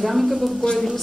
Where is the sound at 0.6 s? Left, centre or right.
Left.